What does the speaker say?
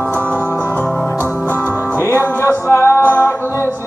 And just like Lizzie.